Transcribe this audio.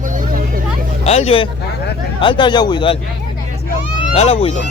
હાલ જોઈએ, હાલ તાર જવું હોય તો હાલ, હાલ આવવું હોય તો.